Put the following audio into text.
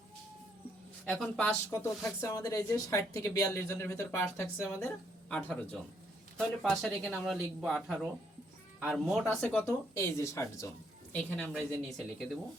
এখন পাস কত থাকছে আমাদের? এই যে 60 থেকে 42 জনের ভিতর পাস থাকছে আমাদের 18 জন। তাহলে পাশের এখানে আমরা লিখবো 18, আর মোট আছে কত? এই যে 60 জন, এখানে আমরা এই যে নিচে লিখে দেবো।